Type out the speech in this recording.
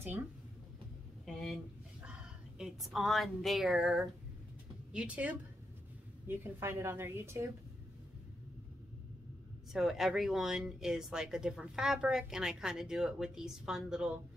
And it's on their YouTube. You can find it on their YouTube. So everyone is like a different fabric, and I kind of do it with these fun little